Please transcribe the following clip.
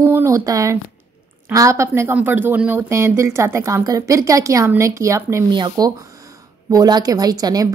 होता है, आप अपने कंफर्ट जोन में होते हैं, दिल चाहता है काम करें। फिर क्या किया हमने, किया अपने मियाँ को बोला कि भाई चलें।